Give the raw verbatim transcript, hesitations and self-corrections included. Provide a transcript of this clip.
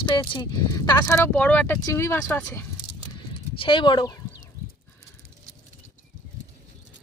পেয়েছি, তাছাড়াও বড় একটা চিংড়ি মাছ আছে, সেই বড়।